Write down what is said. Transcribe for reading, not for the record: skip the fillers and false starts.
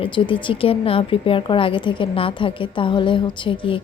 যদি chicken prepare করা আগে থেকে না থাকে তাহলে হচ্ছে গিয়ে।